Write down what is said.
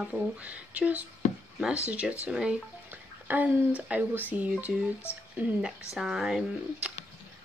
Level, just message it to me, and I will see you dudes next time.